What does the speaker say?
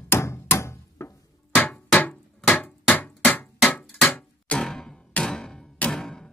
(no speech)